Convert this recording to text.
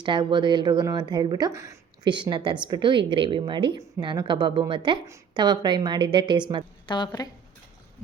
ಆಗ್ಬೋದು ಎಲ್ರಿಗೂ ಅಂತ ಹೇಳ್ಬಿಟ್ಟು ಫಿಶ್ನ ತರಿಸ್ಬಿಟ್ಟು ಈ ಗ್ರೇವಿ ಮಾಡಿ ನಾನು ಕಬಾಬು ಮತ್ತು ತವಾ ಫ್ರೈ ಮಾಡಿದ್ದೆ. ಟೇಸ್ಟ್ ಮತ್ತು ತವಾ ಫ್ರೈ.